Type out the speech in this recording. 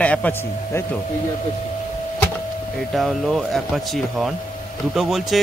Apache, তাই তো? এটা হলো অ্যাপাচির হর্ন। দুটো বলছে।